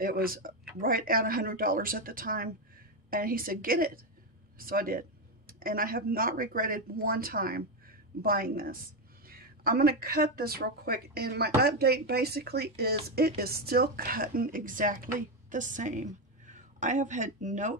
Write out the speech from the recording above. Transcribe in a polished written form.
It was right at $100 at the time. And he said, get it. So I did. And I have not regretted one time buying this. I'm going to cut this real quick, and my update basically is it is still cutting exactly the same. I have had no